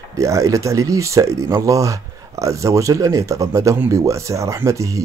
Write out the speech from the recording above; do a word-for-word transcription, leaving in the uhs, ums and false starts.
لعائلة عليليش، سائلين الله عز وجل أن يتغمدهم بواسع رحمته.